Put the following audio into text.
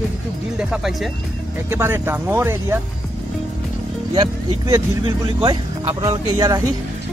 যিটো বিল দেখা পাইছে, একেবাৰে ডাঙৰ এৰিয়া ইয়াত, এইটোৱে ধীৰ বিল বুলি কয়। আপোনালোকে ইয়াত আহি।